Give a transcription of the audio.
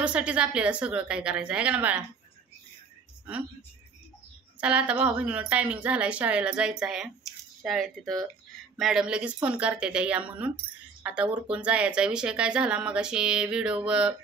साठीच आपल्याला सगळं काय करायचं आहे का ना बाळा? हं? चला आता भाऊ बहिणीनं टायमिंग झालाय, शाळेला जायचं आहे. शाळेत तिथं मॅडम लगेच फोन करते त्या या म्हणून. आता उरकून जायचा विषय काय झाला, मग अशी व्हिडिओ.